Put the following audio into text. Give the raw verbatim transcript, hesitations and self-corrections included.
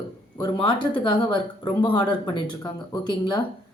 ஒரு மாற்றத்துக்காக ஒர்க் ரொம்ப hard work பண்ணிகிட்ருக்காங்க. ஓகேங்களா?